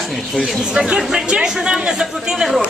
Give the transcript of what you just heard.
З таких причин, що нам не заплатили гроші.